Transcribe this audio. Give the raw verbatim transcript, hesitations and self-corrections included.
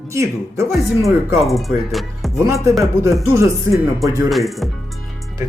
Діду, давай зі мною каву пити, вона тебе буде дуже сильно бадьорити. Ти.